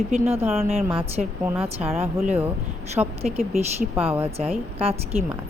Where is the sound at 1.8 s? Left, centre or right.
Centre.